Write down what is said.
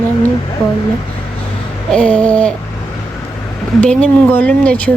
Önemli bir goldü. Benim golüm de çok.